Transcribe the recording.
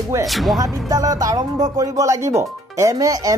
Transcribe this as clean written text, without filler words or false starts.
পেগুৱে। মহাবিদ্যালয়ত আৰম্ভ কৰিব লাগিব MA।